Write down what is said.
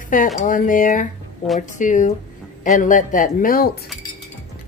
Fat on there or two and let that melt.